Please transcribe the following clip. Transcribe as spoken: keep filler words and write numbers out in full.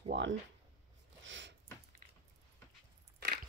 One.